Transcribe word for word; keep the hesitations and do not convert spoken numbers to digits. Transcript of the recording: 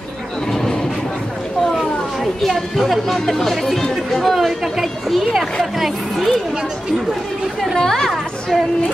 Ой, и откуда к нам такой красивый? Ой, как одета красиво, крашеный.